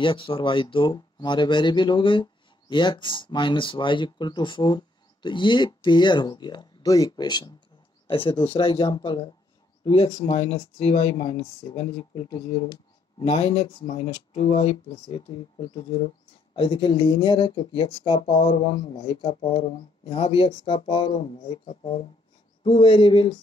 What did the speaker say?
X और Y दो हमारे वेरिएबल हो गए, x minus y equal to 4, तो ये पेयर हो गया दो इक्वेशन का। ऐसे दूसरा एग्जाम्पल है 2x minus 3y minus 7 is equal to 0, 9x minus 2y plus 8 is equal to 0। अभी देखिए लीनियर है क्योंकि x का पावर 1 y का पावर 1, यहाँ भी x का पावर 1 y का power 1, two variables.